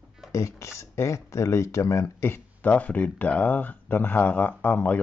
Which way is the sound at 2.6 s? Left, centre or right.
Left.